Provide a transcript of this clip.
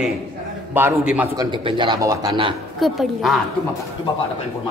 Baru dimasukkan ke penjara bawah tanah. Ke penjara. Ah, itu Bapak dapat informasi.